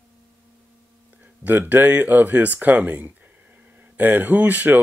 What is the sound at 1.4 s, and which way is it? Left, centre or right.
Speech, right.